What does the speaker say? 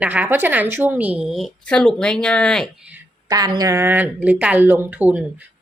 นะคะ เพราะฉะนั้นช่วงนี้สรุปง่ายๆ การงานหรือการลงทุน